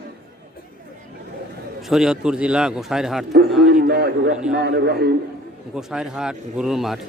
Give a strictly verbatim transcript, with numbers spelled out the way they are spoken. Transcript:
শরীয়তপুর জেলা গোসাইরহাট থানা, গোসাইরহাট গরুর মাঠ।